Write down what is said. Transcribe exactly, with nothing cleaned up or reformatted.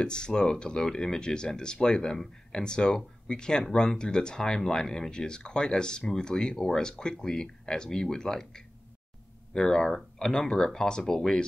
Slow to load images and display them, and so we can't run through the timeline images quite as smoothly or as quickly as we would like. There are a number of possible ways.